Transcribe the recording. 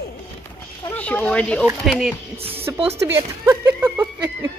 She already opened it. It's supposed to be a toy.